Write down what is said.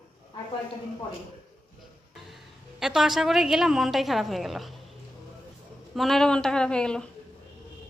আর কয়েকটা দিন পরে। এত আশা করে গেলাম, মনটাই খারাপ হয়ে গেল, মনেরও মনটা খারাপ হয়ে গেল।